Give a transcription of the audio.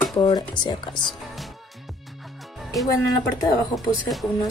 Por si acaso. Y bueno, en la parte de abajo puse unos